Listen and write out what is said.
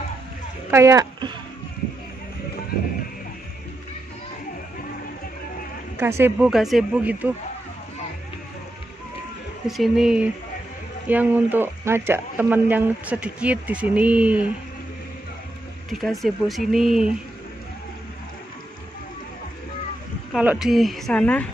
Kayak gazebo-gazebo gitu. Di sini yang untuk ngajak teman yang sedikit di sini, di gazebo sini. Kalau di sana.